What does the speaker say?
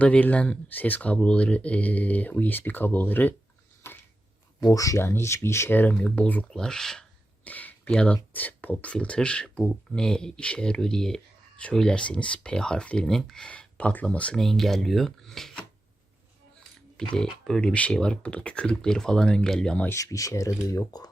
Verilen ses kabloları, USB kabloları boş, yani hiçbir işe yaramıyor. Bozuklar. Bir adet pop filter. Bu ne işe yarıyor diye söylerseniz P harflerinin patlamasını engelliyor. Bir de böyle bir şey var. Bu da tükürükleri falan engelliyor ama hiçbir işe yaradığı yok.